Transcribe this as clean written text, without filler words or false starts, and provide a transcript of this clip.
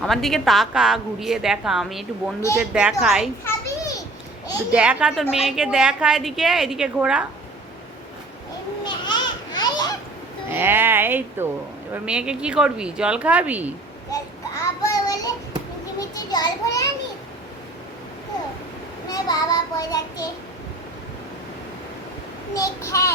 আমার দিকে তাকা, ঘুরিয়ে দেখা, আমি একটু বন্ধুদের দেখাই। একটু দেখা তোর মেয়েকে, দেখা এদিকে, এদিকে ঘোরা। হ্যাঁ এই তো। এবার মেয়েকে কি করবি? জল খাওয়াবি? জল ভরে আনি তো বাবা পড়ে যাচ্ছে।